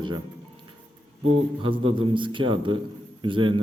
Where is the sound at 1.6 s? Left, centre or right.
Centre.